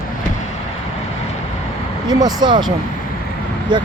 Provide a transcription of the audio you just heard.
І масажем. Як